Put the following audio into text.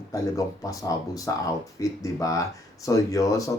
Talagang pasabog sa outfit, di ba? So, yun. So,